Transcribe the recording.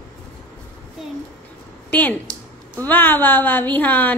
10. વાહ વાહ વાહ વિહાન.